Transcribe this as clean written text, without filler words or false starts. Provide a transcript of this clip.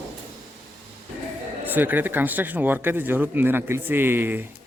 So ఇక్కడైతే construction work అయితే జరుగుతుంది నాకు తెలిసి.